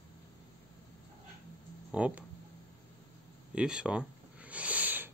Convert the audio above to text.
Оп. И все.